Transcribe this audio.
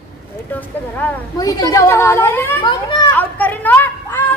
Toss तर घरा. मग इकडे जेवायला आले. बघ ना. आउट करीन ना.